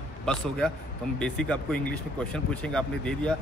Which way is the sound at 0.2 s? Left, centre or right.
Centre.